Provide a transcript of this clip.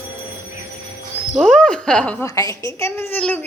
ও বাবা, এখানে যে।